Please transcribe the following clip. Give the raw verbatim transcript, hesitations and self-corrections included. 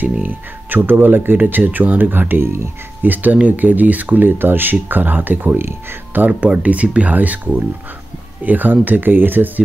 তিনি। ছোটবেলা কেটেছে চুনারুঘাটেই। স্থানীয় কেজি স্কুলে তার শিক্ষার হাতেখড়ি। তারপর DCP high school, এখান থেকে এসএসসি।